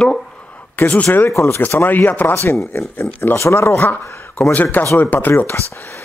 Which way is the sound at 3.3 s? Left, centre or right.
Left.